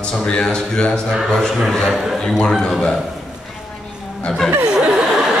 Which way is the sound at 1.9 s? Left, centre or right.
Centre.